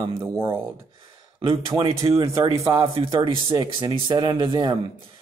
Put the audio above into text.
The world. Luke 22 and 35 through 36, and he said unto them,